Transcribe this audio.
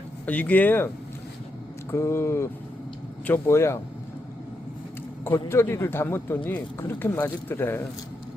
이게 그 저 뭐야, 겉절이를 담았더니 그렇게 맛있더래.